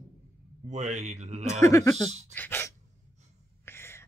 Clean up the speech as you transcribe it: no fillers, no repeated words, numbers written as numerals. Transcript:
We lost.